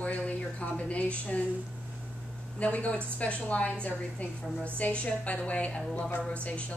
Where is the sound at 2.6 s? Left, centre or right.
Left.